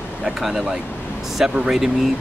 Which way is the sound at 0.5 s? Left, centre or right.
Centre.